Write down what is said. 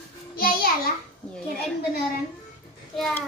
Ya iyalah. Iya, kirain beneran. Ya.